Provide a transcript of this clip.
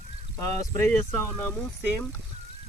Spray చేస్తూ ఉన్నాము. Same.